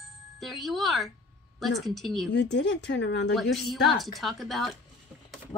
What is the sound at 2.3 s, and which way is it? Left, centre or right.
Speech, left.